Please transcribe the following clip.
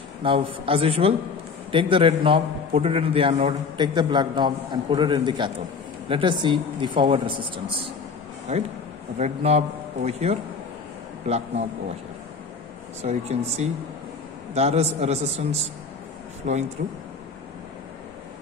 Now, as usual, take the red knob, put it in the anode, take the black knob and put it in the cathode. Let us see the forward resistance, right? Red knob over here, black knob over here. So you can see there is a resistance flowing through.